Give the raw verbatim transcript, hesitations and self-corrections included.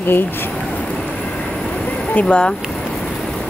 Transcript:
Luggage. Diba?